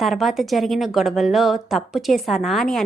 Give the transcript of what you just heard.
తర్వాత జరిగిన గొడవల్లో తప్పు చేశానా అని.